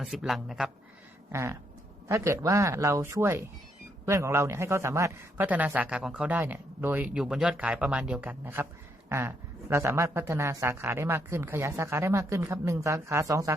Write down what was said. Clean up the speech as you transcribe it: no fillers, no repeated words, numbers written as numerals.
10 ลังนะครับ ถ้าเกิดว่าเราช่วย เพื่อนของเราเนี่ยให้เขาสามารถพัฒนาสาขาของเขาได้เนี่ยโดยอยู่บนยอดขายประมาณเดียวกันนะครับ เราสามารถพัฒนาสาขาได้มากขึ้น ขยายสาขาได้มากขึ้นครับ1สาขา2สา